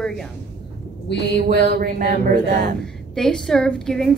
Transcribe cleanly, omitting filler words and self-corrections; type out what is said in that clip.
Were young. We will remember them. They served, giving.